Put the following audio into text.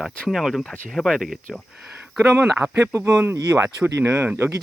측량을 좀 다시 해봐야 되겠죠. 그러면 앞에 부분 이 와초리는 여기.